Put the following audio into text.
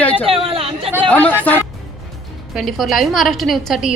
24 live Maharashtra न्यूजसाठी.